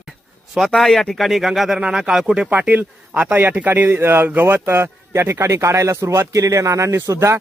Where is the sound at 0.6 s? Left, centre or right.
Centre.